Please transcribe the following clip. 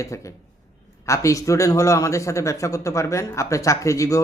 থেকে। আপনি স্টুডেন্ট হলেও আমাদের সাথে ব্যবসা করতে পারবেন, আপনি চাকরিজীবী।